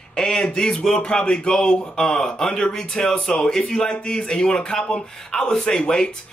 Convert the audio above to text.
And these will probably go under retail. So if you like these and you want to cop them, I would say wait.